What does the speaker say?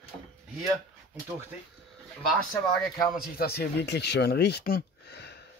Hier und durch die Wasserwaage kann man sich das hier wirklich schön richten.